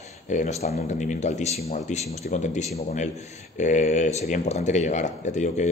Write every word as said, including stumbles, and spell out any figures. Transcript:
Eh, nos está dando un rendimiento altísimo, altísimo, estoy contentísimo con él. Eh, sería importante que llegara. Ya te digo que